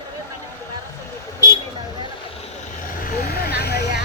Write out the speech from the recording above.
ஒன்றும் நாங்கள்.